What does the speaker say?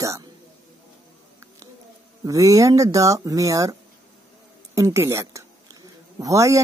Beyond the mere intellect. Why?